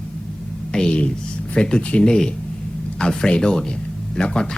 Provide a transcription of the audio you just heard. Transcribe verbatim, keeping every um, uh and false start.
ไอ้เฟตตูชิเน่ อัลเฟรโดเนี่ยแล้วก็